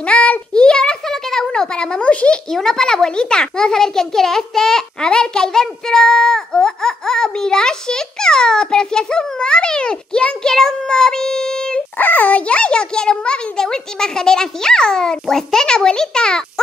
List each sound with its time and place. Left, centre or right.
0.0 s a sound: left
0.6 s a sound: centre
1.5 s speech: left
2.5 s a child's voice: centre
10.5 s child singing: centre
12.0 s a child's voice: left; by 16.4 s centre